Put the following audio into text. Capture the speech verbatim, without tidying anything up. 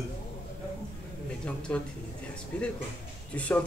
Mais donc toi, tu es inspiré, quoi. Tu chantes.